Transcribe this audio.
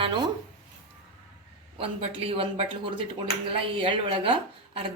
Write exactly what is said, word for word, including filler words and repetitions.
ನಾನು ಒಂದು ಬಟ್ಲಿ ಒಂದು ಬಟ್ಲಿ ಹುರಿದಿಟ್ಕೊಂಡಿದ್ನಲ್ಲ, ಈ ಎಳ್ಳೊಳಗೆ ಅರ್ಧ.